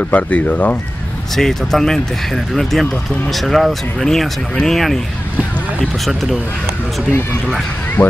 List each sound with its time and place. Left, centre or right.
0.1 s speech: left
1.3 s speech: centre
8.0 s speech: left